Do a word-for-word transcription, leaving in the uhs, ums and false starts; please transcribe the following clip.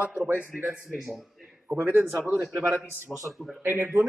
Quattro paesi diversi del mondo. Come vedete, Salvatore è preparatissimo, sa tutto. E nel duemila.